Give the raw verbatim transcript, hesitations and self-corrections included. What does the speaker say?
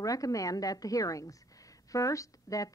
Recommend at the hearings. First, that